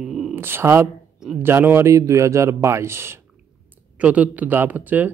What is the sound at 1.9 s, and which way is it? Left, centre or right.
Speech, right.